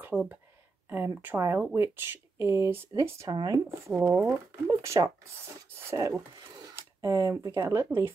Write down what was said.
Club trial, which is this time for mugshots. So we get a little leaf.